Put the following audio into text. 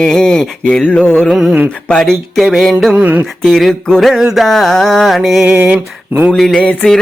எல்லோரும் படிக்க வேண்டும் திருக்குறள் தானே. நூலிலே.